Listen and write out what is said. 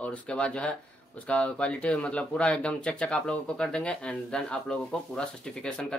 और उसके बाद जो है उसका क्वालिटी मतलब पूरा एकदम चेक चेक आप लोगों को कर देंगे एंड then आप लोगों को पूरा सर्टिफिकेशन कर।